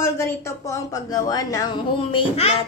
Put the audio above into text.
Ganito po ang paggawa ng homemade na